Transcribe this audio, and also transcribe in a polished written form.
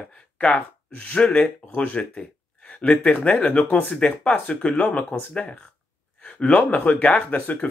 car je l'ai rejeté. L'Éternel ne considère pas ce que l'homme considère. L'homme regarde ce que